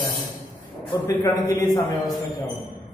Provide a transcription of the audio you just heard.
है और फिर कण के लिए साम्यावस्था क्या होगी।